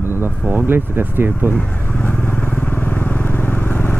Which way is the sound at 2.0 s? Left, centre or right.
Left.